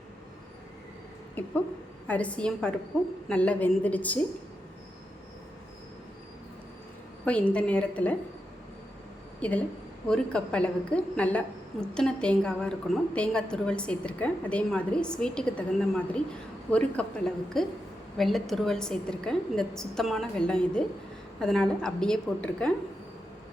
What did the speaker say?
இப்போது அரிசியும் பருப்பும் நல்லா வெந்துடுச்சு. இப்போ இந்த நேரத்தில் இதில் ஒரு கப் அளவுக்கு நல்லா முத்தின தேங்காவாக இருக்கணும், தேங்காய் துருவல் சேர்த்துருக்கேன். அதே மாதிரி ஸ்வீட்டுக்கு தகுந்த மாதிரி ஒரு கப் அளவுக்கு வெள்ளை துருவல் சேர்த்துருக்கேன். இந்த சுத்தமான வெல்லம் இது, அதனால் அப்படியே போட்டிருக்கேன்.